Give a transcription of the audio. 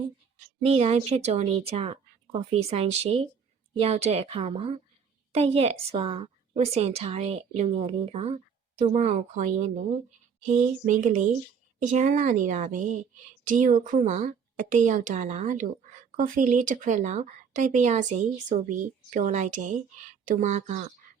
နေ့တိုင်းဖြတ်ကျော်နေကျကော်ဖီဆိုင်ရှေ့ရောက်တဲ့အခါမှာသပ်ရပ်စွာဝတ်ဆင်ထားတဲ့လူငယ်လေးကသူမကိုခေါ်ရင်းနဲ့ဟေးမိန်းကလေးအရမ်းလှနေတာပဲဒီကိုခုမှအသစ်ရောက်တာလားလို့ကော်ဖီလေးတစ်ခွက်လောက်တိုက်ပါရစေဆိုပြီးပြောလိုက်တယ်။သူမက